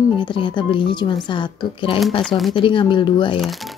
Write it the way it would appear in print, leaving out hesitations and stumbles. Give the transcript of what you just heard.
Ini ternyata belinya cuma satu, kirain pak suami tadi ngambil dua ya.